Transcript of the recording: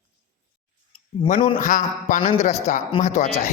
म्हणून हा पाणंद रस्ता महत्त्वाचा आहे.